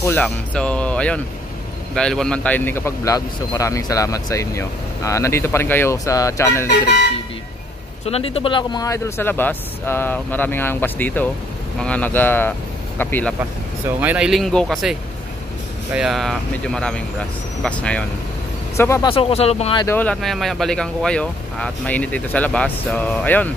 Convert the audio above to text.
Ko lang. So ayun, dahil 1 month tayo hindi kapag vlog, so maraming salamat sa inyo. Nandito pa rin kayo sa channel ni Greg TV. So nandito pala ako mga idol sa labas. Maraming nga bus dito, mga nagkapila pa. So ngayon ay linggo kasi, kaya medyo maraming bus ngayon. So papasok ko sa loob mga idol at maya maya balikan ko kayo. At mainit dito sa labas. So ayun.